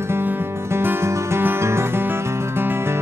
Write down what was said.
(no speech)